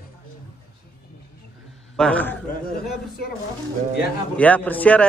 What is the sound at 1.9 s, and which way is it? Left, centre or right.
Speech, centre.